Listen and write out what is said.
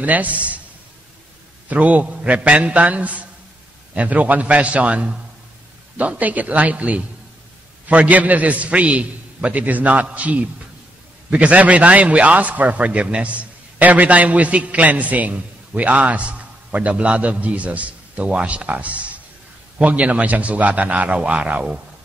Forgiveness, through repentance, and through confession, don't take it lightly. Forgiveness is free, but it is not cheap. Because every time we ask for forgiveness, every time we seek cleansing, we ask for the blood of Jesus to wash us. Huwag niyo naman siyang sugatan araw-araw.